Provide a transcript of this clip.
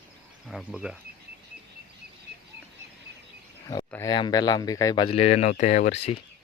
हा बघा, आता ह्या आंब्याला आंबे काही भाजलेले नव्हते ह्या वर्षी.